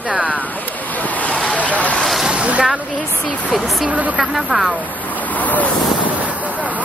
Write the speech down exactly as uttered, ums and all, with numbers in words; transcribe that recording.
O galo de Recife, do símbolo do carnaval.